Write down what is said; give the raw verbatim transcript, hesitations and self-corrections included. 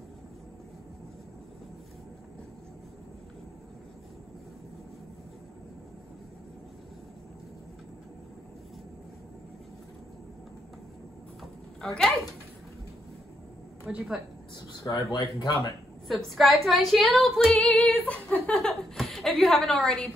Okay. What'd you put? Subscribe, like, and comment. Subscribe to my channel, please. If you haven't already.